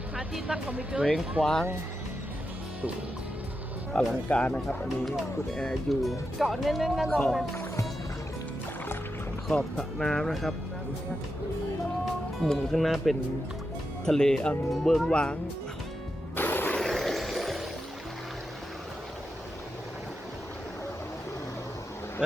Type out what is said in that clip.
หาที่ตั้งของไม่เจอ เว้งคว้าง สูง อลังการนะครับ อันนี้คุณแอร์อยู่ เกาะแน่นๆนะน้องนะ ขอบสระน้ำนะครับ มุมข้างหน้าเป็น ทะเลอันเวิ้งว้าง